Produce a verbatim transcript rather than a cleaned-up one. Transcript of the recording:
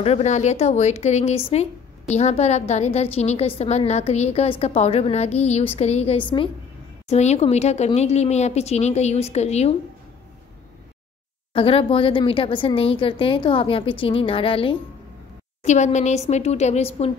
Powder बना लिया था, वो ऐड करेंगे इसमें। यहाँ पर आप दानेदार चीनी का इस्तेमाल ना करिएगा, इसका पाउडर बना के ही यूज़ करिएगा। इसमें सेवइयों को मीठा करने के लिए मैं यहाँ पे चीनी का यूज़ कर रही हूँ। अगर आप बहुत ज़्यादा मीठा पसंद नहीं करते हैं तो आप यहाँ पे चीनी ना डालें। इसके बाद मैंने इसमें to table spoon.